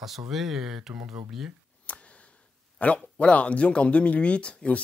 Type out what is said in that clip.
Sauvé et tout le monde va oublier? Alors voilà, disons qu'en 2008 et aussi